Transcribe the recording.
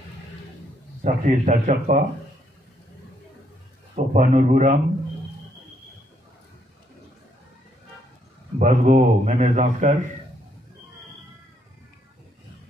ས་ཁྲི་རྟ་ལྕག་པ། སོག་པ་ནོར་བུ་རམ། བ་སྒོ་མེ་མེ་ཟངས་དཀར།